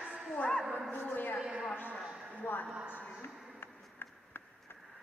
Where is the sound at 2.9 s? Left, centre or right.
Left.